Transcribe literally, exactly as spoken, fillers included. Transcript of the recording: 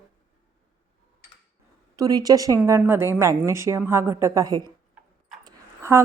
तुरीच्या शेंगांमध्ये मॅग्नेशियम हा घटक आहे. हा.